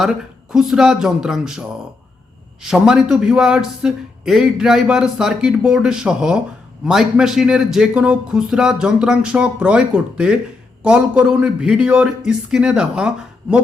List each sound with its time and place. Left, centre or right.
0.1 s speech: centre
2.9 s speech: centre